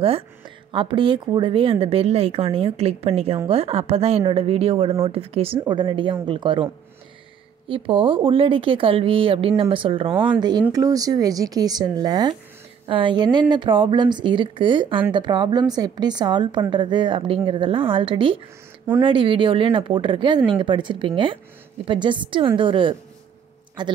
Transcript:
அப்படியே கூடவே அந்த பெல் ஐக்கானையும் கிளிக் பண்ணிக்கோங்க. அப்போ தான் என்னோடய வீடியோவோட நோட்டிஃபிகேஷன் உடனடியாக உங்களுக்கு வரும். இப்போது உள்ளடக்கிய கல்வி அப்படின்னு நம்ம சொல்கிறோம். அந்த இன்க்ளூசிவ் எஜுகேஷனில் என்னென்ன ப்ராப்ளம்ஸ் இருக்குது, அந்த ப்ராப்ளம்ஸை எப்படி சால்வ் பண்ணுறது அப்படிங்கிறதெல்லாம் ஆல்ரெடி முன்னாடி வீடியோலேயும் நான் போட்டிருக்கேன், அதை நீங்கள் படிச்சிருப்பீங்க. இப்போ ஜஸ்ட்டு வந்து ஒரு அதில்